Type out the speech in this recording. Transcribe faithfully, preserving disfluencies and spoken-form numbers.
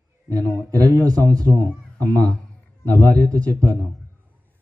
నేను ఇరవయో సంవత్సరం అమ్మ నా భార్యతో చెప్పాను.